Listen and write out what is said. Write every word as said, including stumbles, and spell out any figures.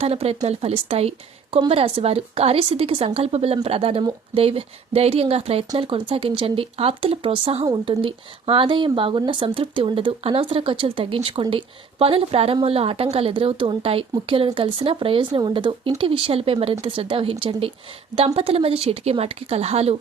తన ప్రయత్నాలు ఫలిస్తాయి. కుంభరాశి వారు కార్యసిద్ధికి సంకల్ప బలం ప్రధానము. దైవ ధైర్యంగా ప్రయత్నాలు కొనసాగించండి. ఆప్తుల ప్రోత్సాహం ఉంటుంది. ఆదాయం బాగున్న సంతృప్తి ఉండదు. అనవసర ఖర్చులు తగ్గించుకోండి. పనుల ప్రారంభంలో ఆటంకాలు ఎదురవుతూ ఉంటాయి. ముఖ్యులను కలిసినా ప్రయోజనం ఉండదు. ఇంటి విషయాలపై మరింత శ్రద్ధ వహించండి. దంపతుల మధ్య చీటికి మాటికి కలహాలు.